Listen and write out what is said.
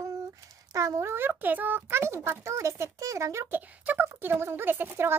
다음으로 이렇게 해서 까미김밥도 4세트, 그 다음 이렇게 초코쿠키 도무송도 4세트 들어가서.